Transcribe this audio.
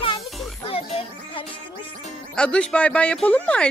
Kendi kim sırada karıştırmışsın. Aduş bay bay yapalım mı?